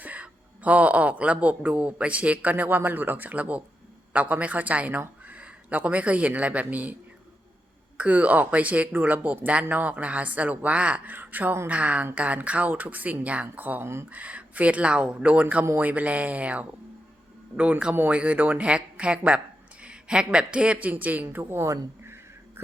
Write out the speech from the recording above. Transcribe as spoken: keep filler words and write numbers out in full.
พอออกระบบดูไปเช็คก็นึกว่ามันหลุดออกจากระบบ เราก็ไม่เข้าใจเนาะ เราก็ไม่เคยเห็นอะไรแบบนี้ คือออกไปเช็คดูระบบด้านนอกนะคะ สรุปว่าช่องทางการเข้าทุกสิ่งอย่างของเฟซเราโดนขโมยไปแล้ว โดนขโมยคือโดนแฮ็กแฮ็กแบบ แฮ็กแบบเทพจริง ๆ ทุกคน